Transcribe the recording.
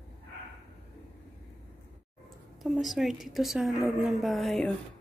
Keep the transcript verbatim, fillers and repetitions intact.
Ito maswerte ito sa loob ng bahay, oh.